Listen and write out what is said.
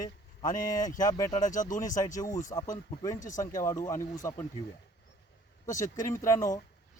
आणि ह्या बेटाड्याच्या दोन्ही साईडचे ऊस आपण फुटव्यांची संख्या वाढवू आणि ऊस आपण ठेवूया. तर शेतकरी मित्रांनो.